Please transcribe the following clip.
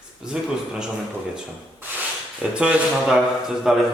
Zwykłym sprężonym powietrzem. Co jest dalej?